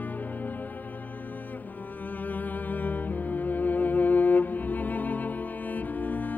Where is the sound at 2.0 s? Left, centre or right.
Left.